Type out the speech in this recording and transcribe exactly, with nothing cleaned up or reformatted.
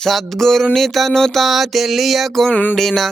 సద్గురుని తను తా తెలియకుండిన.